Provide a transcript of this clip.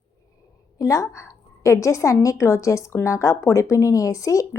ఇలా ఎడ్జెస్ అన్నీ క్లోజ్ చేసుకున్నాక పొడిపిండిని వేసి.